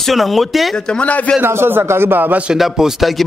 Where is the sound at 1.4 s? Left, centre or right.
Right.